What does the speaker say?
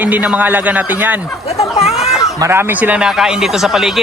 Hindi na mga alaga natin yan. Marami silang nakain dito sa paligid.